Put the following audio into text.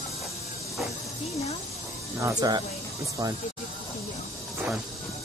See now? No, it's alright. It's fine. It's fine.